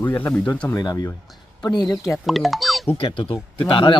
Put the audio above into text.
એટલે બીજો ચમ લઈને આવી હોય? પણ એ રહ્યો કહેતો હતો. હું કહેતો તો તે તારા.